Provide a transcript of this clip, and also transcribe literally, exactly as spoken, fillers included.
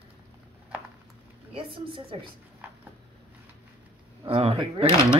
Get some scissors. Uh, I, I got a knife.